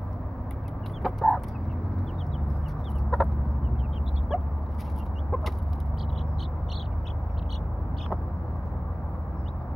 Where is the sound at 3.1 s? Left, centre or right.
Centre.